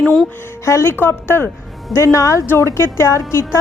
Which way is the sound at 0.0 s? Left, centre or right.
Centre.